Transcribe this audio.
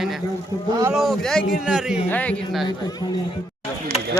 હાલો, જય ગિરનારી. જય ગિરનારી ભાઈ.